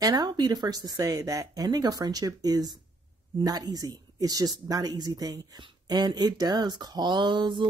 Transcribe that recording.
And I'll be the first to say that ending a friendship is not easy. It's just not an easy thing. And it does cause a